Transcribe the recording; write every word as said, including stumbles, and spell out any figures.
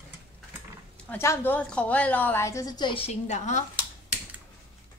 啊，加很多口味喽，来，这是最新的哈。